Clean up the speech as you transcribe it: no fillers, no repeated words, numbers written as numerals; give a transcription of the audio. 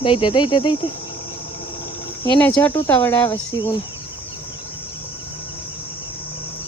દઈ દે, દઈ દે, દઈ દે. એને ઝટ ઉતાવળ આવે શિવુને.